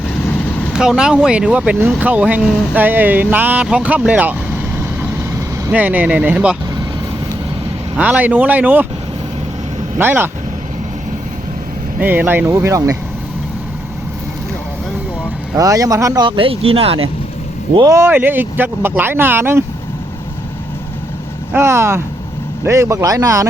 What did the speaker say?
ข้าวนาห้วยถือว่าเป็นข้าวแห่งไอ้นาทองคำเลยเหรอ นี่ นี่ นี่ เห็นบ่ หาไล่หนู ไล่หนู ไหนล่ะ นี่ไล่หนูพี่น้องนี่ เออ ยังบ่ทันออก เหลืออีกกี่นาเนี่ย โว้ย เหลืออีกจักบักหลายนาหนึ่ง เหลืออีกบักหลายนาหนึ่ง